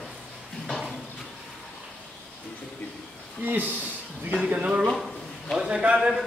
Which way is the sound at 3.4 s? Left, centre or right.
Right.